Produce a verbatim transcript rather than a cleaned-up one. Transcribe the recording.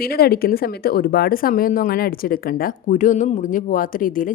ഇത് അടിക്കുന്ന സമയത്ത് ഒരുപാട് സമയമൊന്നും അങ്ങനെ അടിച്ചെടുക്കണ്ട. കുരുവൊന്നും മുറിഞ്ഞു പോകാത്ത രീതിയിൽ.